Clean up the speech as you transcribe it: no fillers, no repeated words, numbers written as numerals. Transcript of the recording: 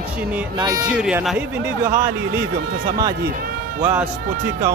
Nchini Nigeria, na hivi ndivyo hali ilivyo, mtazamaji wa Sportika.